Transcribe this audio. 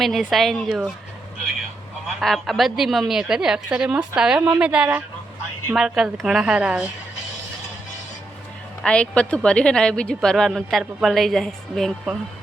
મમ્મીની સાઈન જો. આ બધી મમ્મીએ કરી. અક્ષરે મસ્ત આવે મમ્મી તારા, મારા કરતા ઘણા સારા આવે. આ એક પત્તું ભર્યું હોય ને, હવે બીજું ભરવાનું. તાર પપ્પા લઈ જાય બેંકમાં.